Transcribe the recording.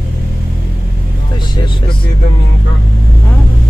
То ще щось. Такий домінка. Ага.